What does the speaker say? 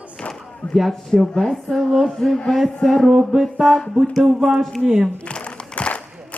Якщо весело живеться, роби так, будьте уважні.